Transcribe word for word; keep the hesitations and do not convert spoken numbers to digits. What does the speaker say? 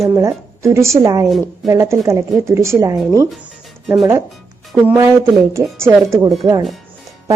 നമ്മൾ തുരിശ് ലായനി, വെള്ളത്തിൽ കലക്കിയ തുരിശ് ലായനി നമ്മൾ കുമ്മായത്തിലേക്ക് ചേർത്ത് കൊടുക്കുകയാണ്.